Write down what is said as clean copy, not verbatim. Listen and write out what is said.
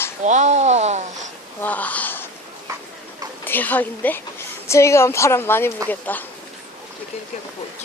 와. 와, 대박인데? 저희가 바람 많이 불겠다. 이렇게.